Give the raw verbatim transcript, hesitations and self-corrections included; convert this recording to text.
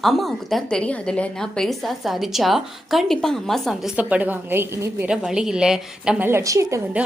அம்மாவுக்கு தான் தெரியாதுல்ல, நான் பெருசாக சாதிச்சா கண்டிப்பாக அம்மா சந்தோஷப்படுவாங்க. இனி வேற வழி இல்லை, நம்ம லட்சியத்தை வந்து.